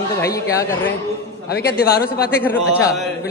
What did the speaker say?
तो भाई ये क्या कर रहे हैं अभी, क्या दीवारों से बातें कर रहे हो? अच्छा।